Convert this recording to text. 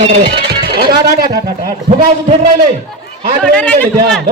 8 8 8 8 8 8 8. फुगा अजून थोडं राहिले. 8 वेळ गेले त्या.